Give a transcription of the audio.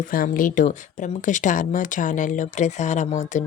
Family 2 ప్రముఖ star మా ఛానల్లో ప్రసారమవుతున్న.